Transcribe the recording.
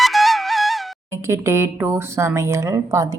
இன்றைக்கி டே 2 சமையல்.